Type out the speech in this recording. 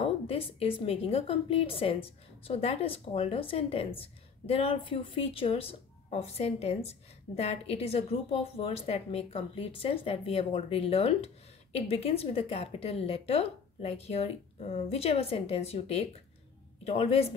This is making a complete sense. So that is called a sentence. There are few features of sentence, that it is a group of words that make complete sense, that we have already learned. It begins with a capital letter, like here, whichever sentence you take, it always